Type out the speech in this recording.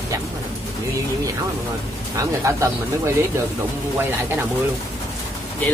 Chấm rồi nè, nhiễu nhão rồi mọi người. Hổm rồi cả tuần mình mới quay clip được, đụng quay lại cái nào mưa luôn. Vậy.